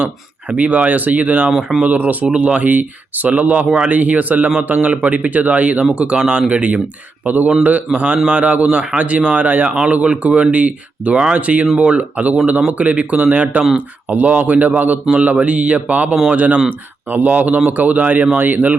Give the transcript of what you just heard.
ഹബീബായ സയ്യിദുനാ മുഹമ്മദുർ റസൂലുള്ളാഹി സ്വല്ലല്ലാഹു അലൈഹി വസല്ലമ തങ്ങൾ പഠിപ്പിച്ചതായി നമുക്ക് കാണാൻ കഴിയും. അതുകൊണ്ട് മഹാന്മാരാകുന്ന ഹാജിമാരായ ആളുകൾക്ക് വേണ്ടി ദുആ ചെയ്യുമ്പോൾ അതുകൊണ്ട് നമുക്ക് ലഭിക്കുന്ന നേട്ടം അള്ളാഹുവിന്റെ ഭാഗത്തു നിന്നുള്ള വലിയ പാപമോചനം അള്ളാഹു നമുക്ക് ഔദാര്യമായി.